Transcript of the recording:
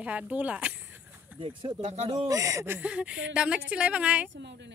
दला। दामना खिथिलाय बाङाय।